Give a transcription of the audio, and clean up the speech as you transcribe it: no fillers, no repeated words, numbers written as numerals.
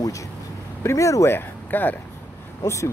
Primeiro é, cara, não se